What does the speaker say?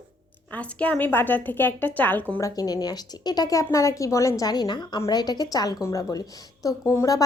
আজকে আমি বাজার থেকে একটা চাল কুমড়া কিনে নিয়ে আসছি। এটাকে আপনারা কি বলেন জানি না, আমরা এটাকে চাল কুমড়া বলি। তো কুমড়া।